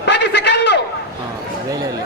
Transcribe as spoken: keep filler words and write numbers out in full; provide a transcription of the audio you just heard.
పది సెకండ్లు.